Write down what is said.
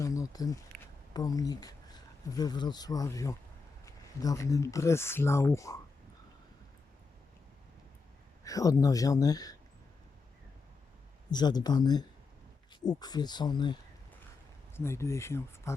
Ten pomnik we Wrocławiu, dawnym Breslau, odnowiony, zadbany, ukwiecony, znajduje się w parku.